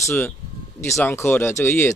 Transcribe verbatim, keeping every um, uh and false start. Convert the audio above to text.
是第三颗的这个叶。